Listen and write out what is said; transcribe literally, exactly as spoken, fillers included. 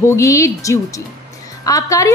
होगी ड्यूटी। आबकारी।